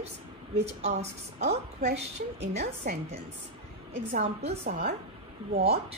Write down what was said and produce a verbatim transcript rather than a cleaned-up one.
Which asks a question in a sentence. Examples are what,